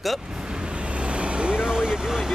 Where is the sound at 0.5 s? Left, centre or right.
Right.